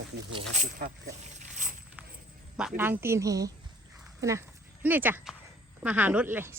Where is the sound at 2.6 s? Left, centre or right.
Centre.